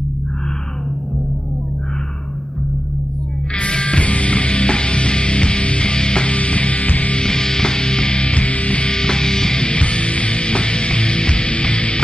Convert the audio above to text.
(no speech)